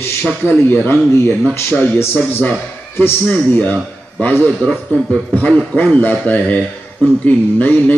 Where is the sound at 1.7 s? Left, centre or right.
Centre.